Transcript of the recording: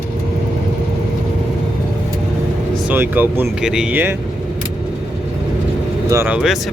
Сойка в бункері є. Зараз висипемо.